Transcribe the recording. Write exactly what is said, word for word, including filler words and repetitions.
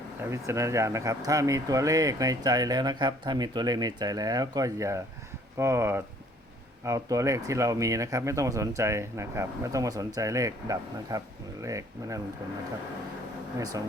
ใช้วิจารณญาณนะครับ ถ้ามีตัวเลขในใจแล้วนะครับ ถ้ามีตัวเลขในใจแล้วก็อย่าก็ เอาตัวเลขที่เรามีนะครับ ไม่ต้องมาสนใจนะครับ ไม่ต้องมาสนใจเลขดับนะครับหรือเลขไม่น่าลงทุนนะครับ ไม่สอง